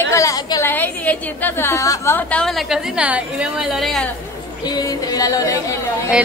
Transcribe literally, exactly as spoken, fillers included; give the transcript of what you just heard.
Con la, que la Heidi es chistosa. Vamos, estamos en la cocina y vemos el orégano. Y dice, mira el orégano.